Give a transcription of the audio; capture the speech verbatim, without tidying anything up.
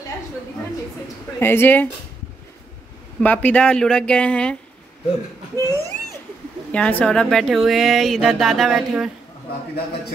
এই যে बापीदा लुढ़क गए हैं, यहाँ सौरभ बैठे हुए हैं, इधर दादा बैठे हुए हैं।